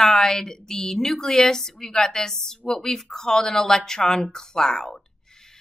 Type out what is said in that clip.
The nucleus, we've got this, what we've called an electron cloud.